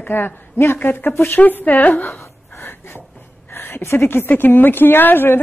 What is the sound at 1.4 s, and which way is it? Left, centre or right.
Speech, left.